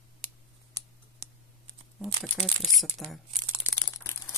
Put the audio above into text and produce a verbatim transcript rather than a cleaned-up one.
Вот такая красота.